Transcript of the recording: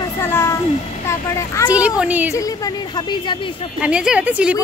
মশলা, তারপরে চিলি পনির, চিলি পনির, হাবি জাবি সব। আমি আজকে রাতে চিলি।